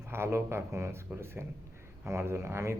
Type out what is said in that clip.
ভালো পারফরমেন্স করেছেন আমার জন্য। আমি।